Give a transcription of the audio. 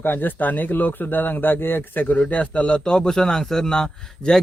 जे स्थानीक लोक सुद्दां सांगता की एक सेक्युरिटी आसतालो तो पसून हांगसर ना. जे.